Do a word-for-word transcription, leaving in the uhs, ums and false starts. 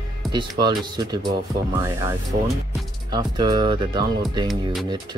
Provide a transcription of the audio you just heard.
This file is suitable for my iPhone. After the downloading, you need to